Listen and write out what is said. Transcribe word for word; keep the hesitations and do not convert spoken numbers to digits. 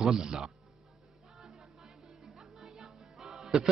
Боллоо.